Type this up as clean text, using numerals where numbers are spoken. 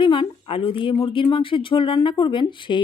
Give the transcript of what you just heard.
পরিমাণ আলু দিয়ে মুরগির মাংসের ঝোল রান্না করবেন সেই।